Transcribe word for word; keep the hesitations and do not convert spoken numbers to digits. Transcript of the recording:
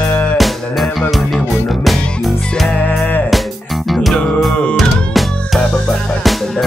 I never really wanna make you sad. No. Ba ba ba ba.